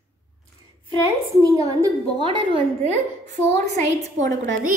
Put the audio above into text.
Friends, நீங்கள் வந்து border வந்து 4 சைட்ஸ் போடக்கூடாது.